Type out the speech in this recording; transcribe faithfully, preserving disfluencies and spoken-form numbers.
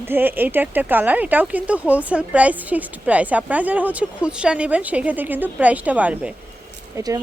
এটা একটা কালার, এটাও কিন্তু wholesale price, fixed price. আপনারা যারা হচ্ছে খুচরা নেবেন সেক্ষেত্রে কিন্তু প্রাইসটা বাড়বে। এটার।